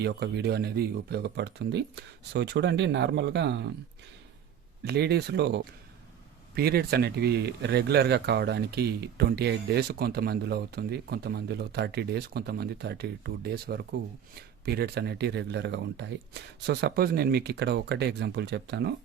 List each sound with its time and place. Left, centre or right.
0.0 s speech: right
4.9 s speech: right